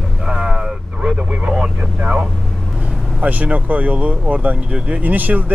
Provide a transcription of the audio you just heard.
The road that we were on just now. Ashinoko yolu oradan gidiyor diyor. Initial.